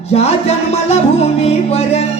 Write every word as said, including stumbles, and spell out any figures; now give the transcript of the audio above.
ज्या जन्माला भूमीवर.